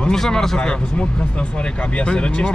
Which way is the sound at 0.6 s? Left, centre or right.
Left.